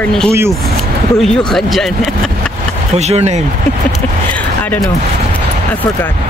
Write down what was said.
Who you? Who you ka dyan? What's your name? I don't know. I forgot.